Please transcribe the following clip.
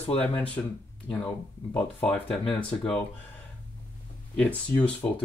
What I mentioned, about 5-10 minutes ago, it's useful to